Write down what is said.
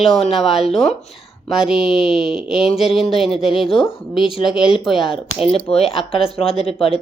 ఉన్న వాళ్ళు మరి ఏం జరిగిందో ఏందో తెలియదు, బీచ్లోకి వెళ్ళిపోయారు. వెళ్ళిపోయి అక్కడ స్పృహ తప్పి.